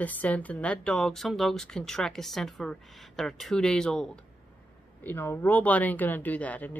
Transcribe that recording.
The scent, and that dog, some dogs can track a scent for that are 2 days old. You know, a robot ain't gonna do that. And